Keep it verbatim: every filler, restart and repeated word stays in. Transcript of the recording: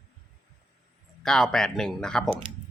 เก้าแปดหนึ่ง นะครับผม